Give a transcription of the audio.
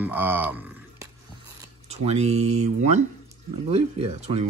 21, I believe. Yeah, 21.